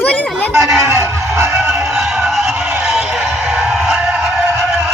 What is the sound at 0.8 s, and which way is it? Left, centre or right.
Music, right.